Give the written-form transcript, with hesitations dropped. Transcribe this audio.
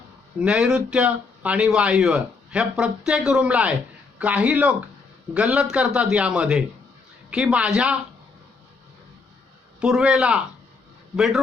नैऋत्य आणि वायव्य ह्या प्रत्येक रूमला आहे. काही लोक गल्लत करतात यामध्ये की माझ्या पूर्वेला बेडरूम.